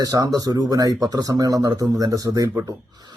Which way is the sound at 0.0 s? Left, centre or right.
Right.